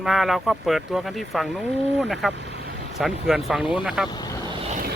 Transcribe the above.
มาเราก็เปิดตัวกันที่ฝั่งนู้นนะครับ สันเขื่อนฝั่งนู้นนะครับ